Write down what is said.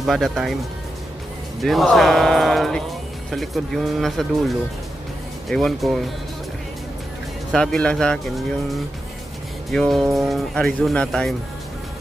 Nevada time. Dun sa likod yung nasa dulo, ewan ko, sabi lang sa akin yung Arizona time.